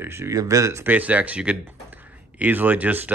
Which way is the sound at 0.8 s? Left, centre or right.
Right.